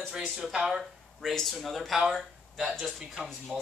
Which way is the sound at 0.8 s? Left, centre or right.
Centre.